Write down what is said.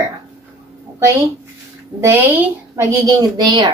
Okay? They, magiging their.